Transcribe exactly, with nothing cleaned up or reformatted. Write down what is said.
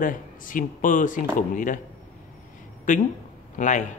Đây, xin pơ, xin củng gì đây. Kính này.